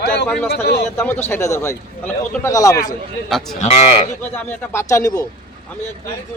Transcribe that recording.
4-5 মাস থাকলে এর দামও তো 60,000 ভাই, তাহলে কত টাকা লাভ আছে? আচ্ছা। যদি কয় যে আমি একটা বাচ্চা নিব, আমি এক